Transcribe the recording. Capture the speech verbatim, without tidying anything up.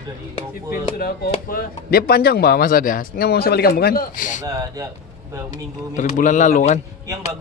Si Pil sudah aku offer. Dia panjang bah masa dia. Nggak mau saya balik kampung kan? Yalah, dia minggu Dari bulan lalu kan. Yang bagus.